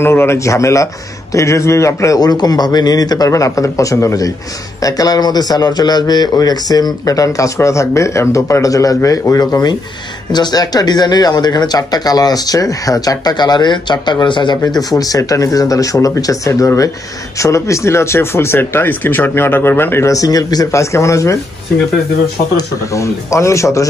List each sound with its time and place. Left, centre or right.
0.0 s speech: left
0.4 s speech: left
2.1 s speech: left
3.3 s speech: left
4.8 s a man's voice: left
10.3 s speech: left
15.0 s a man's voice: left
20.1 s speech: left
22.9 s speech: left